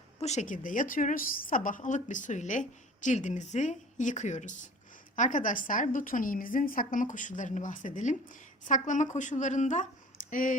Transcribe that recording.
Bu şekilde yatıyoruz. Sabah ılık bir su ile cildimizi yıkıyoruz. Arkadaşlar, bu toniğimizin saklama koşullarını bahsedelim. Saklama koşullarında